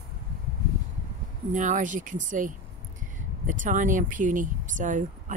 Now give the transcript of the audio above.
Now, as you can see, they're tiny and puny, so I